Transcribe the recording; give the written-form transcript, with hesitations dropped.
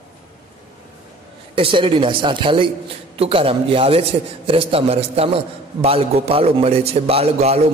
એ શેરડીના સાઠા લઈ તુકારામજી આવે છે. રસ્તામાં રસ્તામાં બાલ ગોપાલો મળે છે, બાલ ગ્વાલો.